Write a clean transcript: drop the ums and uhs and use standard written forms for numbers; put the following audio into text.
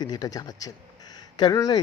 তিনি এটা জানাচ্ছেন। ক্যারোলিনা।